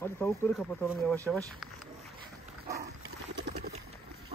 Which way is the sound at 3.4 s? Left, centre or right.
Right.